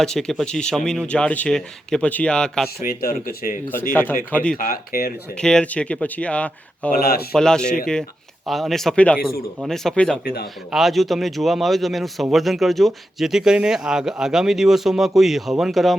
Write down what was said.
છે કે પછી શમીનું ઝાડ છે કે પછી આ શ્વેતર્ક છે, ખદીર એટલે ખદીર, ખેર છે. ખેર છે કે પછી આ પલાશ પલાશ છે કે આ અને સફેદ આંકડો કેસુડો. અને સફેદ આંકડો. સફેદ આંકડો. આ જો તમને જોવામાં આવે તો તમે એનું સંવર્ધન કરજો, જેથી કરીને આગામી દિવસોમાં કોઈ હવન કરવા.